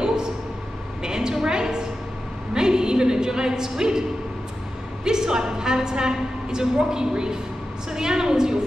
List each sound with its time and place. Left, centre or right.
0.0 s a sound: centre
2.5 s speech: centre
5.0 s a woman's voice: centre